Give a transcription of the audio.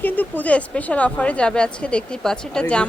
কিন্তু পূজা স্পেশাল অফারে যাবে আজকে, দেখতেই পাচ্ছেন। এটা জাম।